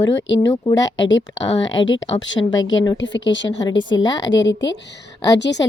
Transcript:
ಅವರು ಇನ್ನೂ ಕೂಡ ಎಡಿಟ್ ಆಪ್ಷನ್ ಬಗ್ಗೆ ನೋಟಿಫಿಕೇಷನ್ ಹೊರಡಿಸಿಲ್ಲ. ಅದೇ ರೀತಿ ಅರ್ಜಿ.